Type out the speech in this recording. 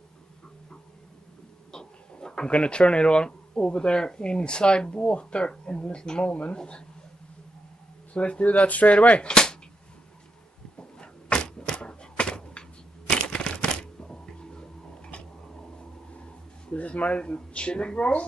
I'm going to turn it on over there inside water in a little moment. So let's do that straight away. This is my little chili grow.